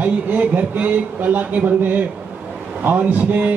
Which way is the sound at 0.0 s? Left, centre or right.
Right.